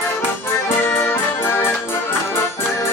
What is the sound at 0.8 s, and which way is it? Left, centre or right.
Accordion, left.